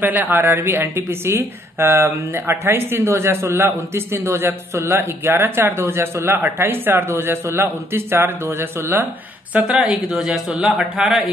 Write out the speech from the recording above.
पहले RRB NTPC 28/3/2016, 29/3/2016, 11/4/2016, 28/4/2016, 29/4/2016, 17/1/2016, 18।